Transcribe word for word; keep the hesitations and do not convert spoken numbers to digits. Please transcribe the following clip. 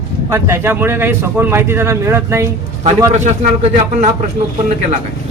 पण त्याच्यामुळे काही सखोल माहिती त्यांना मिळत नाही. स्थानिक प्रशासनाला कधी आपण हा प्रश्न उत्पन्न केला काय?